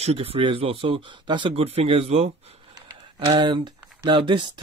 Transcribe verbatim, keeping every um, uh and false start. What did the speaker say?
Sugar free as well, so that's a good thing as well. And now this